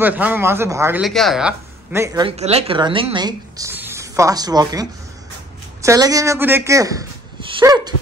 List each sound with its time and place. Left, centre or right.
0.0 s speech: centre